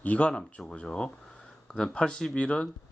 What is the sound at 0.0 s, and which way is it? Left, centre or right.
Speech, centre.